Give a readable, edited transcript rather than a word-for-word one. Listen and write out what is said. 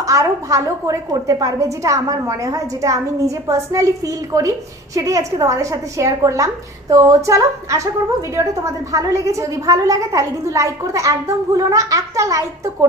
আরো ভালো করে করতে পারবে, যেটা আমার মনে হয়, যেটা আমি নিজে পার্সোনালি ফিল করি, সেটাই আজকে তোমাদের সাথে শেয়ার করলাম। তো চলো, আশা করবো ভিডিওটা তোমাদের ভালো লেগেছে। যদি ভালো লাগে তাহলে কিন্তু লাইক করতে একদম ভুলো না, একটা লাইক তো।